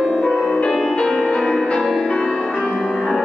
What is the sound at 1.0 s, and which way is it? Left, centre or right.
Music, centre.